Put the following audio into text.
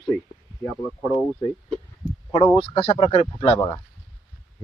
आहे, हे आपला खोडवा ऊस आहे. खोडवा ऊस कशा प्रकारे फुटलाय बघा.